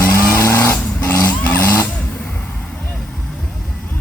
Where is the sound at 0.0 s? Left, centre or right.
Left.